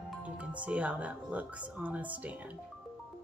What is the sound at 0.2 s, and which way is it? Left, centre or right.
Speech, centre.